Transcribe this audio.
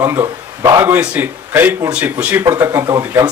ಬಂದು ಭಾಗವಹಿಸಿ ಕೈ ಕೂಡಿಸಿ ಖುಷಿ ಪಡ್ತಕ್ಕಂಥ ಒಂದು ಕೆಲಸ.